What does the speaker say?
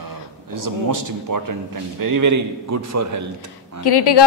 Is the most important and very very good for health. Kireeti.